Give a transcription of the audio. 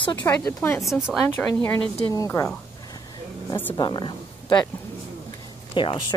Also tried to plant some cilantro in here and it didn't grow. That's a bummer. But here, I'll show